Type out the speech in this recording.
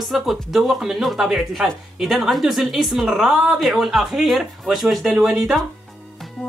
يوصلك وتذوق منه بطبيعة الحال. إذا غندوز الاسم الرابع والأخير. واش واجدة الوالدة؟